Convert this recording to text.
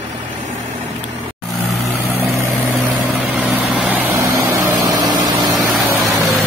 (no speech)